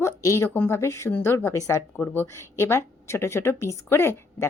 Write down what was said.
এইরকমভাবে সুন্দরভাবে সার্ভ করব। এবার ছোট ছোট পিস করে।